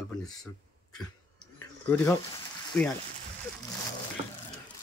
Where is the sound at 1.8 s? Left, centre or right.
Centre.